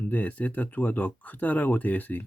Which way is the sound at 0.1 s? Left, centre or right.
Left.